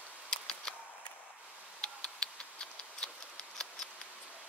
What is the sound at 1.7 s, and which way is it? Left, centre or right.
Tick-tock, centre.